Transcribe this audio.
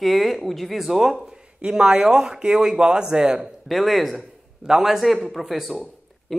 que o divisor e maior que ou igual a zero. Beleza? Dá um exemplo, professor.